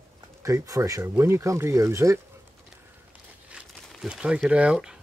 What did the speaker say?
Keep fresher. When you come to use it, just take it out.